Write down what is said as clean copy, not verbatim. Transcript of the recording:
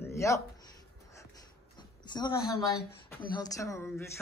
Yep. It seems like I have my own hotel room because.